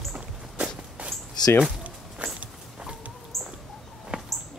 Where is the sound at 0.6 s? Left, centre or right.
Right.